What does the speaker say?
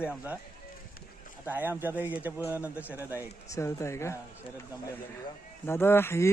आहे आमचा. आता आहे आमच्या आता याच्या नंतर शर्यत आहे. शर्यत आहे का? हा, शर्यत जमली आमची. दादा, ही.